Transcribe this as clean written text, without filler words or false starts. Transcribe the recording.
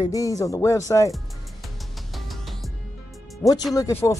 Attendees on the website. What you looking for?